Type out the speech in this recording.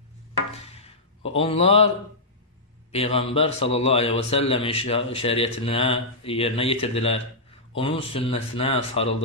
Və onlar Peyğəmbər sallallahu aleyhi və səlləmin şəriətinə yerinə yetirdilər. Onun sünnəsinə sarıldılar.